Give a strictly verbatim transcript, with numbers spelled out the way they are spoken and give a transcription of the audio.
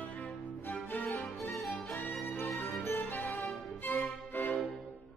(no speech)